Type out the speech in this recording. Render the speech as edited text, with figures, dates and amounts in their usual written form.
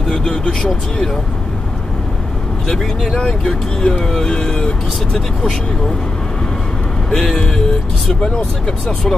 De chantier, là. Il avait une élingue qui s'était décrochée, quoi, et qui se balançait comme ça sur la